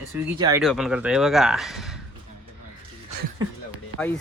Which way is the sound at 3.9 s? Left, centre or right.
Centre.